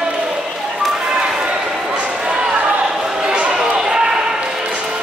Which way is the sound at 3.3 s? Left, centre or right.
Right.